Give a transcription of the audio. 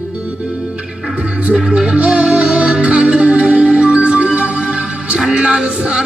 빈손으로 가는 인생 잘난 사람.